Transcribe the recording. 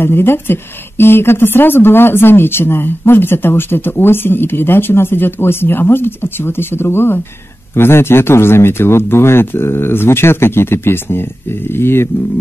Редакции, и как-то сразу была замечена. Может быть, от того, что это осень, и передача у нас идет осенью, а может быть, от чего-то еще другого. Вы знаете, я тоже заметил, вот бывает, звучат какие-то песни, и